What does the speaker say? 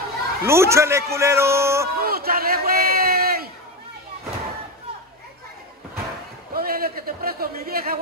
¡Lúchale, culero! ¡Lúchale, güey! No viene que te presto mi vieja, güey.